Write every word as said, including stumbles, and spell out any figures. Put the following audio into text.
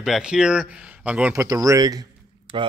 Back here, I'm going to put the rig uh,